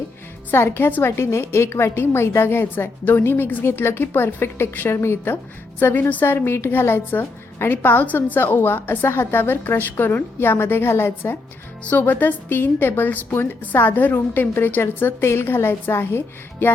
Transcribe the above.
सारख्याच वाटीने एक वाटी मैदा घ्यायचा आहे. दोन्ही मिक्स घेतलं की परफेक्ट टेक्स्चर मिळतं. चवीनुसार मीठ घालायचं आणि पाव चमचा ओवा असा हातावर क्रश करून यामध्ये घालायचा आहे. सोबतच 3 टेबलस्पून साधं रूम टेम्परेचरचं तेल घालायचं आहे. या.